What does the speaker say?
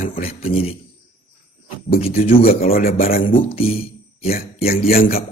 Oleh penyidik. Begitu juga kalau ada barang bukti ya yang dianggap